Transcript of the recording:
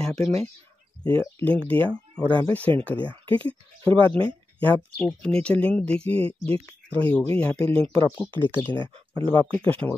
यहाँ पे मैं ये लिंक दिया और यहाँ पे सेंड कर दिया, ठीक है। फिर बाद में यहाँ नीचे लिंक दिख रही होगी, यहाँ पे लिंक पर आपको क्लिक कर देना है, मतलब आपके कस्टमर।